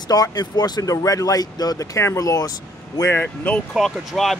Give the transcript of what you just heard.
Start enforcing the red light, the camera laws, where no car could drive.